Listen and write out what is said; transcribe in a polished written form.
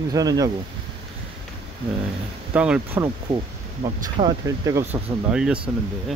공사하느냐고 땅을 파놓고 막 차 댈 데가 없어서 난리였었는데.